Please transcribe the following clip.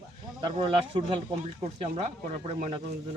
তারপরে last সুরধাল complete করছি আমরা, করার পরে ময়নাতদন্তের জন্য।